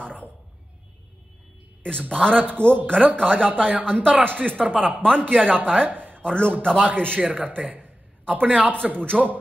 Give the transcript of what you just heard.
हो। इस भारत को गलत कहा जाता है, अंतर्राष्ट्रीय स्तर पर अपमान किया जाता है और लोग दबा के शेयर करते हैं। अपने आप से पूछो।